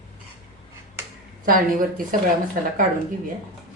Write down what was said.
चाळणीवरती सगळा मसाला काढून घेऊया.